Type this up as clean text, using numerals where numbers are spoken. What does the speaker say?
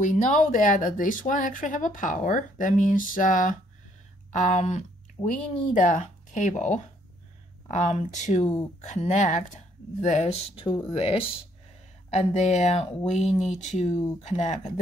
We know that this one actually have a power. That means we need a cable to connect this to this, and then we need to connect.